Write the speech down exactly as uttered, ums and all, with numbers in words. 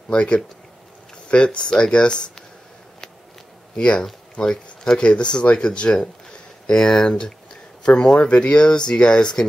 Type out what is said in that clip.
Like, it fits, I guess. Yeah, like, okay, this is like legit. And for more videos, you guys can